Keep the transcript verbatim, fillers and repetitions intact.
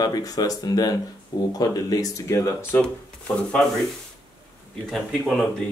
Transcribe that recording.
Fabric first, and then we'll cut the lace together. So for the fabric, you can pick one of the